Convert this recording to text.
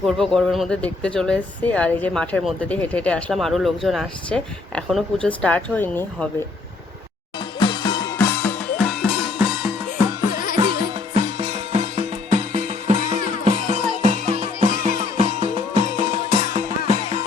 করবো, গরমের মধ্যে দেখতে চলে এসেছি। আর এই যে মাঠের মধ্যে দিয়ে হেঁটে হেঁটে আসলাম, আরও লোকজন আসছে, এখনও পুজো স্টার্ট হয়নি, হবে।